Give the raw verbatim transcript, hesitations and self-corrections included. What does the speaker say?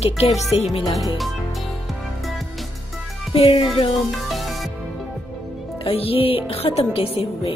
के केव से ही मिला है। फिर ये ख़त्म कैसे हुए?